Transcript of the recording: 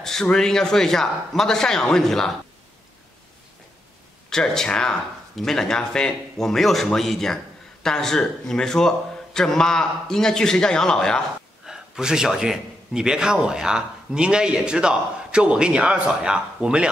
是不是应该说一下妈的赡养问题了？这钱啊，你们两家分，我没有什么意见。但是你们说，这妈应该去谁家养老呀？不是小军，你别看我呀，你应该也知道，这我跟你二嫂呀，我们两。